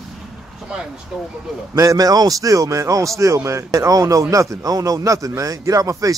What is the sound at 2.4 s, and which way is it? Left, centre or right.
Speech, right.